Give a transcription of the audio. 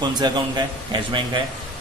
कौन से अकाउंट का है? कैश बैंक का है।